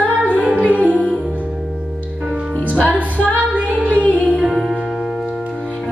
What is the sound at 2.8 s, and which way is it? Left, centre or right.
Music, left.